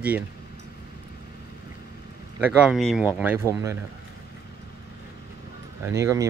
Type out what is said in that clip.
ยีน แล้วก็มีหมวกไหมพรมด้วยนะครับ อันนี้ก็มี